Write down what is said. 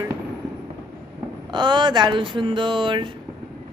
ও দারুণ সুন্দর।